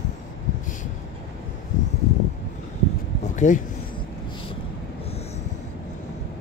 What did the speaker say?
Okay.